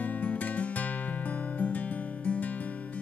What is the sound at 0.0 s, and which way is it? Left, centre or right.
Music, left.